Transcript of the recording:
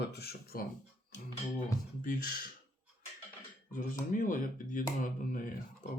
Щоб вам було більш зрозуміло, я під'єднаю до неї.